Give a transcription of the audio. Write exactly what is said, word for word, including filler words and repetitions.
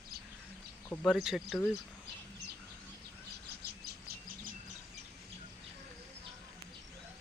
కొబ్బరి చెట్టు.